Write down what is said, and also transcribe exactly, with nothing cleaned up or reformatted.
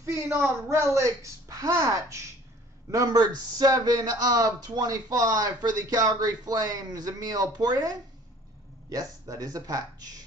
Phenom Relics patch, numbered seven of twenty-five for the Calgary Flames, Emile Poirier. Yes, that is a patch.